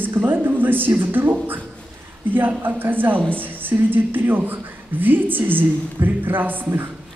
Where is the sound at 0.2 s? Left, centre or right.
Right.